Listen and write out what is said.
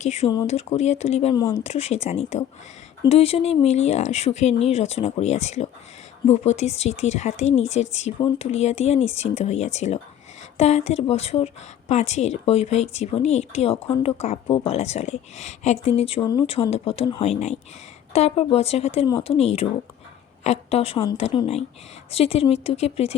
সুমধুর করিয়া তুলিবার মন্ত্র সে জানিত। দুইজনে মিলিয়া সুখের নীড় রচনা করিয়াছিল। ভূপতি স্মৃতির হাতে নিজের জীবন তুলিয়া দিয়া নিশ্চিন্ত হইয়াছিল। তাহাদের বছর পাঁচের বৈবাহিক জীবনে একটি অখণ্ড কাব্য বলা চলে। একদিনের জন্য ছন্দপতন হয় নাই। তারপর বজ্রাঘাতের মতন এই রোগ, একটাও সন্তানও নাই। স্মৃতির মৃত্যুকে পৃথিবী।